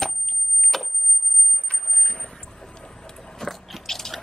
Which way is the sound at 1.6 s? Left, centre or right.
Left.